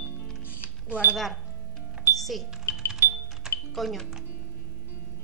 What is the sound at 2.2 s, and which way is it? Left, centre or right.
Speech, centre.